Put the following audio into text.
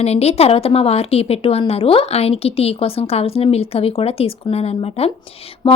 అండి. తర్వాత మా వారు టీ పెట్టు అన్నారు. ఆయనకి టీ కోసం కావాల్సిన మిల్క్ అవి కూడా తీసుకున్నాను అనమాట.